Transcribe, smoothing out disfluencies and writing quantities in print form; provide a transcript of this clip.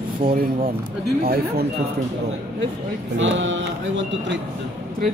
4 in 1 iPhone 15 Pro. I want to trade.